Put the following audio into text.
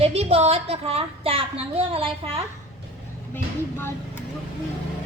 Baby Boss นะคะ จากหนังเรื่องอะไรคะ Baby Boss.